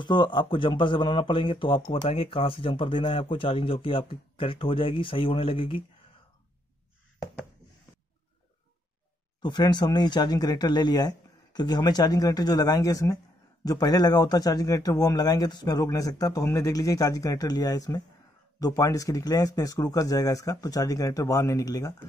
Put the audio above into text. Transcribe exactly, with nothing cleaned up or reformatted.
दोस्तों आपको जंपर से बनाना पड़ेंगे, तो आपको बताएंगे कहाँ से जंपर देना है आपको, चार्जिंग जो कि आपकी करेक्ट हो जाएगी, सही होने लगेगी। तो फ्रेंड्स हमने ये चार्जिंग कनेक्टर ले लिया है, क्योंकि हमें चार्जिंग कनेक्टर जो लगाएंगे इसमें जो पहले लगा होता है चार्जिंग कनेक्टर वो हम लगाएंगे तो इसमें रोक नहीं सकता। तो हमने देख लीजिए चार्जिंग कनेक्टर लिया है, इसमें दो पॉइंट इसके निकले हैं, इसमें स्क्रू कस जाएगा इसका, तो चार्जिंग कनेक्टर बाहर नहीं निकलेगा।